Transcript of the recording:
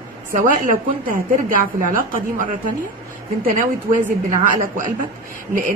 سواء لو كنت هترجع في العلاقة دي مرة تانية، فانت ناوي توازن بين عقلك وقلبك، لأن.